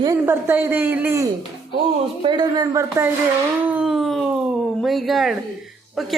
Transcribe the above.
ಏನು ಬರ್ತಾ ಇದೆ ಇಲ್ಲಿ? ಓ, ಸ್ಪೈಡರ್ ಮ್ಯಾನ್ ಬರ್ತಾ ಇದೆ. ಓ ಮೈ ಗಾಡ್. ಓಕೆ.